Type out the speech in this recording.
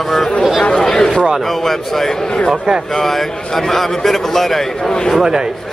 Toronto. No website. Okay. No, I'm a bit of a Luddite. Luddite.